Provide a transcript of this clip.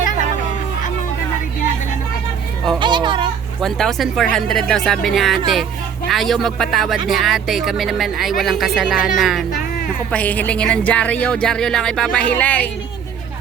Ang mga ganari dinadala ng Oo. 1,400 daw sabi ni ate. Ayaw magpatawad ni ate. Kami naman ay walang kasalanan. Naku, pahihilingin ng dyaryo. Dyaryo lang ay papahiling.